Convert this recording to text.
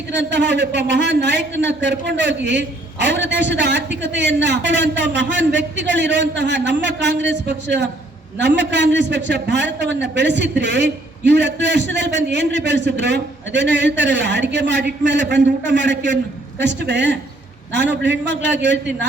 ಅಂತಹ ಒಬ್ಬ ಮಹಾನ್ ನಾಯಕನ ಕರ್ಕೊಂಡೋಗಿ ಅವರ ದೇಶದ ಆರ್ಥಿಕತೆಯನ್ನ ಮಹಾನ್ ವ್ಯಕ್ತಿಗಳಿರುವಂತಹ ನಮ್ಮ ಕಾಂಗ್ರೆಸ್ ಪಕ್ಷ ಭಾರತವನ್ನ ಬೆಳೆಸಿದ್ರಿ. ಇವ್ರ 10 ವರ್ಷದಲ್ಲಿ ಬಂದು ಏನ್ರಿ ಬೆಳೆಸಿದ್ರು? ಅದೇನೋ ಹೇಳ್ತಾರಲ್ಲ, ಅಡಿಗೆ ಮಾಡಿಟ್ಮೇಲೆ ಬಂದು ಊಟ ಮಾಡಕ್ಕೆ ಕಷ್ಟವೇ? ನಾನೊಬ್ಳು ಹೆಣ್ಮಕ್ಳಾಗಿ ಹೇಳ್ತೀನಿ.